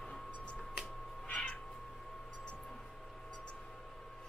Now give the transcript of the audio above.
(no speech)